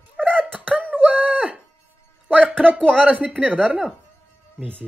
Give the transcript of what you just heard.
Ra teqqen, wah. Wa yeqqen akk uɣaras nekkni ɣ darneɣ. Misi.